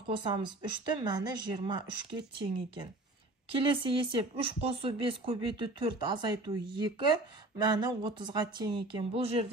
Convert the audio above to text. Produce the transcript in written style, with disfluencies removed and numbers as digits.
Қосамыз 3-ті, мәні 23-ке тең екен. Келесі есеп: 3 қосу 5 көбейту 4 азайту 2, мәні 30-ға тең екен. Бұл жерде.